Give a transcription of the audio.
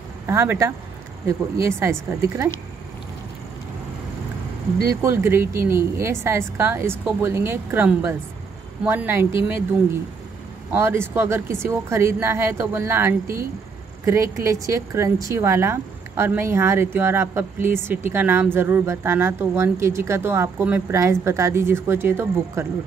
हाँ बेटा देखो ये साइज़ का दिख रहा है, बिल्कुल ग्रेटी नहीं, ये साइज़ का, इसको बोलेंगे क्रम्बल्स। 190 में दूंगी। और इसको अगर किसी को ख़रीदना है तो बोलना आंटी ग्रे क्लेचे क्रंची वाला, और मैं यहाँ रहती हूँ, और आपका प्लीज़ सिटी का नाम ज़रूर बताना। तो 1 kg का तो आपको मैं प्राइस बता दी, जिसको चाहिए तो बुक कर लो।